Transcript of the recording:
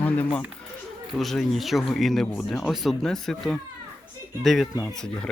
Нема, то вже нічого і не буде. Ось одне сито 19 гривень.